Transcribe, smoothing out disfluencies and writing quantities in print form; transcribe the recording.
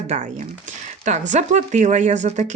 Так, заплатила я за такий.